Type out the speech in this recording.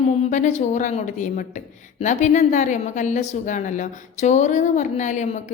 മുമ്പനെ ചോറ് അങ്ങോട്ട് തീമിട്ട്. എന്നാൽ പിന്നെ എന്താ പറയുക, നമുക്ക് നല്ല സുഖമാണല്ലോ. ചോറ് എന്ന് പറഞ്ഞാൽ നമുക്ക്.